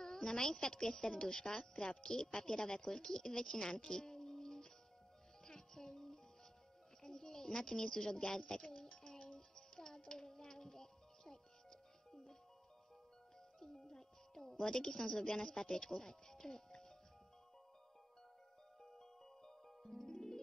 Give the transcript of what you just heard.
Na moim kwiatku jest serduszko, kropki, papierowe kulki i wycinanki. Na tym jest dużo gwiazdek. Łodygi są zrobione z patyczków.